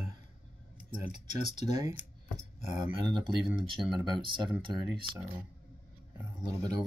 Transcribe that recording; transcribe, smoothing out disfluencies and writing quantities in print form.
I had chest today. I ended up leaving the gym at about 7:30, so a little bit over.